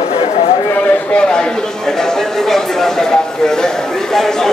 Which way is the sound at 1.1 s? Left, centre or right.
Centre.